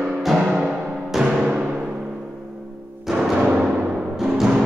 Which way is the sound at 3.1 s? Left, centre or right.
Centre.